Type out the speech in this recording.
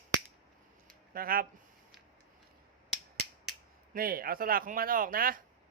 นะครับ นี่เอาสลักของมันออกนะ